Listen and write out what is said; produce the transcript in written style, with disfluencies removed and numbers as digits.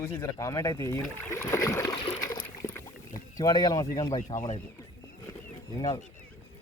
చూసి జర కామెంట్ అయితే వేయరు. గట్టి పడేయాలి మా శ్రీకాంత్ బాయ్ చేపలు అయితే. ఏం కాదు.